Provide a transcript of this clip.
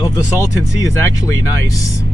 Of the Salton Sea is actually nice.